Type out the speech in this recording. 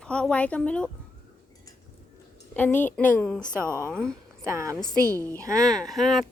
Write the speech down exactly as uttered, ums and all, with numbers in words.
เพาะไว้ก็ไม่รู้ อันนี้หนึ่งสองสามสี่ห้าห้า